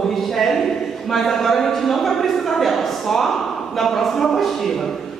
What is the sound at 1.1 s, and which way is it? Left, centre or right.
Speech, centre.